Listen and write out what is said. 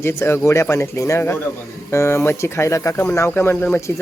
म्हणजेच गोड्या पाण्यातली ना का? मच्छी खायला काका, नाव काय म्हटलं मच्छीचं?